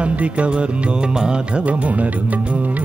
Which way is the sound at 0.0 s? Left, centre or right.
Right.